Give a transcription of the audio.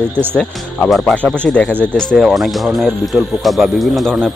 যাইতেছে। আবার পাশাপাশি দেখা যাইতেছে অনেক ধরনের বিটল পোকা বা বিভিন্ন ধরনের।